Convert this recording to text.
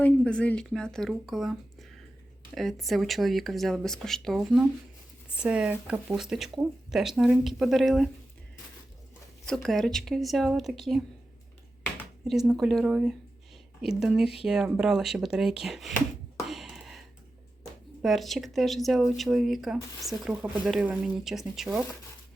Базилік, м'ята, рукола. Це у чоловіка взяла безкоштовно. Це капусточку теж на ринку подарили. Цукерочки взяла такі різнокольорові. І до них я брала ще батарейки. Перчик теж взяла у чоловіка. Свекруха подарила мені чесничок.